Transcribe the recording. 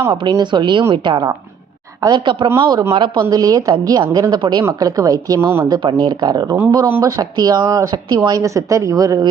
அப்படின்னு சொல்லியும் விட்டாராம். அதற்கப்புறமா ஒரு மரப்பொந்திலேயே தங்கி அங்கிருந்தபடியே மக்களுக்கு வைத்தியமும் வந்து பண்ணியிருக்காரு. ரொம்ப ரொம்ப சக்தி வாய்ந்த சித்தர் இவர்.